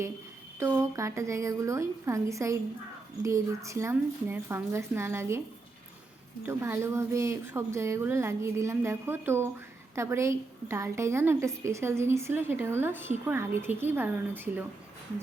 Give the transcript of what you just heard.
তো কাটা জায়গাগুলোই ফাঙ্গিসাইড দিয়ে দিচ্ছিলাম, ফাঙ্গাস না লাগে। তো ভালোভাবে সব জায়গাগুলো লাগিয়ে দিলাম দেখো। তো তারপরে এই ডালটায় জানো একটা স্পেশাল জিনিস ছিল, সেটা হলো শিকড় আগে থেকেই বাড়ানো ছিল।